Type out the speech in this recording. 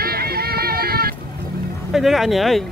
Ay, dega ani ay.